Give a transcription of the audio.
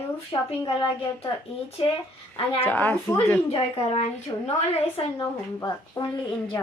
Shopping કરવા ગયો તો એ છે અને આજે હું ફૂલ એન્જોય કરવાની છું. No lesson, no homework, only enjoy.